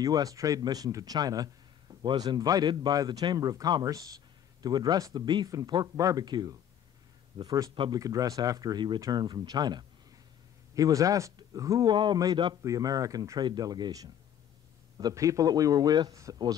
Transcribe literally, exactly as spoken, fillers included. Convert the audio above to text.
U S trade mission to China, was invited by the Chamber of Commerce to address the beef and pork barbecue, the first public address after he returned from China. He was asked who all made up the American trade delegation. The people that we were with was